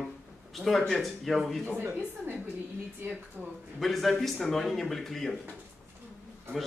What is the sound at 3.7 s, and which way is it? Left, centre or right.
A man's voice, centre.